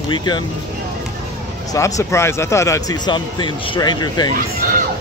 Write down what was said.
Weekend. So I'm surprised. I thought I'd see something Stranger Things.